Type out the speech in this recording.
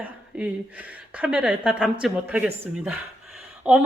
이 카메라에 다 담지 못하겠습니다.